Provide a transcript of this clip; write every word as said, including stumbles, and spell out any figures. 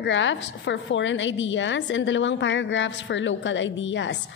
Paragraphs for foreign ideas and dalawang paragraphs for local ideas.